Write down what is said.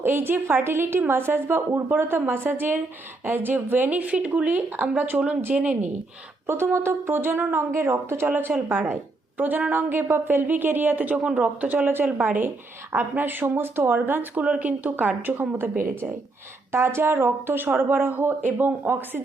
এই যে fertility massage বা উর্বরতা মাসাজের যে বেনিফিটগুলি আমরা চলুন জেনে নিই। প্রথমত, প্রজনন অঙ্গে রক্ত চলাচল বাড়ায়। প্রজনন অঙ্গে বা পেলভিক এরিয়াতে যখন রক্ত চলাচল বাড়ে, আপনার সমস্ত অর্গানসগুলোর কিন্তু কার্যক্ষমতা বেড়ে যায়। তাজা রক্ত সরবরাহ এবং অক্সিজেন।